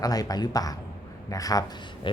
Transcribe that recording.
อะไรไปหรือเปล่า นะครับ